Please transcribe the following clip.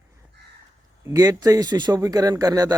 गेटचंही सुशोभीकरण करण्यात आलं.